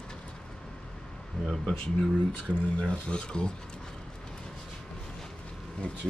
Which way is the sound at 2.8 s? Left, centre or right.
Left.